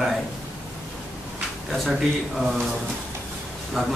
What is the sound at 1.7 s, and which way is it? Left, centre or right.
Speech, centre.